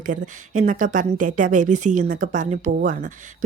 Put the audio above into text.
എന്നൊക്കെ പറഞ്ഞ് Tata baby C എന്നൊക്കെ പറഞ്ഞ് പോവുകയാണ്.